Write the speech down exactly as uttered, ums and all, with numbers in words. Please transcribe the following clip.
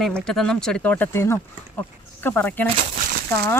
മുറ്റത്തുനിന്നും ചെടിത്തോട്ടത്തിൽ നിന്നും ഒക്കെ പറിക്കണേ. കാ.